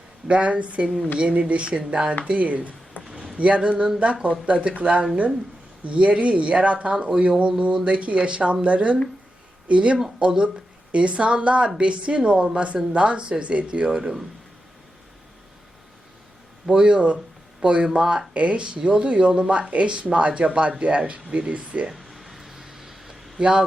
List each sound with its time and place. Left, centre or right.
0.3 s a woman's voice: right
2.2 s speech: right
3.0 s a sound: left
3.3 s a woman's voice: right
13.9 s speech: centre
16.6 s a woman's voice: right
21.9 s a sound: centre
23.4 s a woman's voice: centre